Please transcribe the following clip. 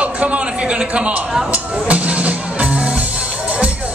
Come on if you're gonna come on.